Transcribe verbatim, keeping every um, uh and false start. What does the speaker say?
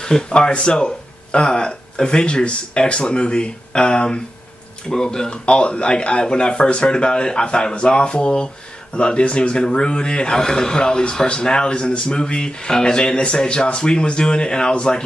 All right, so uh, Avengers, excellent movie. Um, Well done. All like I when I first heard about it, I thought it was awful. I thought Disney was gonna ruin it. How could they put all these personalities in this movie? And then they said Joss Whedon was doing it, and I was like,